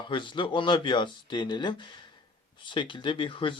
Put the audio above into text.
Hızlı, ona biraz değinelim. Şu şekilde bir hız.